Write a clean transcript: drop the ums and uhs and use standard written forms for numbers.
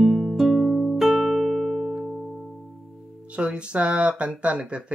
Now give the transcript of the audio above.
So, sa kanta, nagpe.